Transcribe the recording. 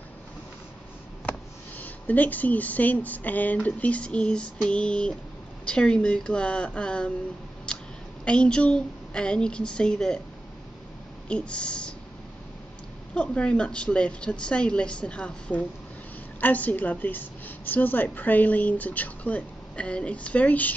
The next thing is scents, and this is the Thierry Mugler Angel, and you can see that it's not very much left. I'd say less than half full. I absolutely love this. It smells like pralines and chocolate, and it's very